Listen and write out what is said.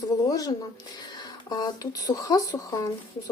Зволожена, а тут суха-суха.